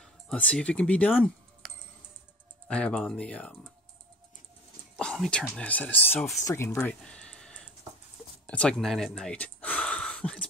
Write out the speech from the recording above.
Let's see if it can be done. I have on the, oh, let me turn this. That is so freaking bright. It's like 9 at night. It's